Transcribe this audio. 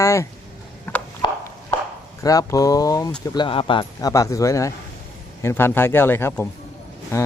ครับผมจบแล้วอาปากอาปากสวยๆหน่อย เห็นฟันพายแก้วเลยครับผม